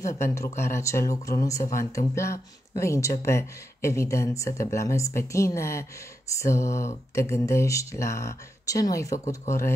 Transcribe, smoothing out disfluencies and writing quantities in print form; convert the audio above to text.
Pentru care acel lucru nu se va întâmpla, vei începe, evident, să te blamezi pe tine, să te gândești la ce nu ai făcut corect.